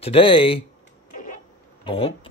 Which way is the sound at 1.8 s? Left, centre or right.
Centre.